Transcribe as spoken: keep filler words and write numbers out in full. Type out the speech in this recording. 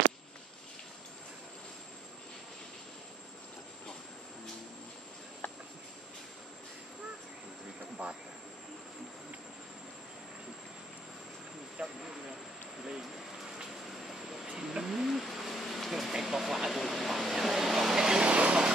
វាក៏បាត់។ ចាប់នេះលេង។ កបកឡាចូល។